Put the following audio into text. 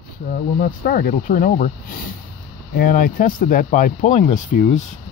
Will not start. It'll turn over. And I tested that by pulling this fuse.